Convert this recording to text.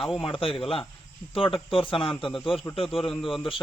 ನಾವು ಮಾಡ್ತಾ ಇದೀವಲ್ಲ, ತೋಟಕ್ಕೆ ತೋರ್ಸೋಣ ಅಂತಂದು ತೋರಿಸ್ಬಿಟ್ಟು ಒಂದು ವರ್ಷ.